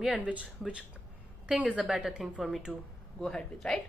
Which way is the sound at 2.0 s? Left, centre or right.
Centre.